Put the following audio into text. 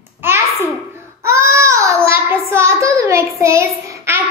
É assim. Olá, pessoal, tudo bem com vocês?